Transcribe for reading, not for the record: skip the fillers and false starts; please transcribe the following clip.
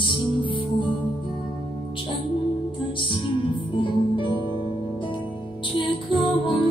幸福，真的幸福，却渴望。